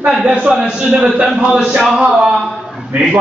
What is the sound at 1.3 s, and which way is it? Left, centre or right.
Speech, centre.